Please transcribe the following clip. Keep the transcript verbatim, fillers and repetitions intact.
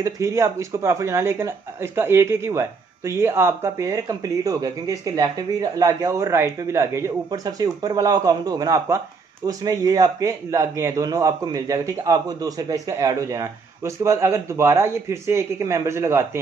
तो फिर ही आप इसको प्रॉफिट जाना, लेकिन इसका एक एक ही हुआ है तो ये आपका पेयर कंप्लीट हो गया, क्योंकि इसके लेफ्ट भी लग गया और राइट पे भी लग गया। ये ऊपर सबसे ऊपर वाला अकाउंट होगा ना आपका, उसमें ये आपके लग गए हैं दोनों, आपको मिल जाएगा, ठीक है। आपको दो सौ रुपये इसका ऐड हो जाना। उसके बाद अगर दोबारा ये फिर से एक एक मेंबर्स लगाते हैं।